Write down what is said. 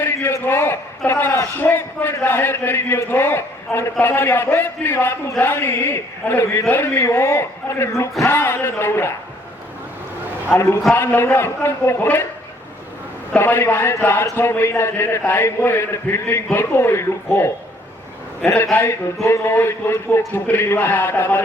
કરી દો છો, તમારા શોખ પણ જાહેર કરી દો છો. અને તમારી આ બધી વાતો જાણી અને વિધર્મીઓ અને લુખા અને નવરા, આ લુખા નવરા હું કેમ કહું ખબર? તમારી પાસે 4-6 મહિના જેને ટાઈમ હોય, એને ફિલ્ડિંગ ભરતો હોય લુખો, એને કાંઈ ધંધો ન હોય તો જ કોઈક છોકરીની વાહે આટા મારે.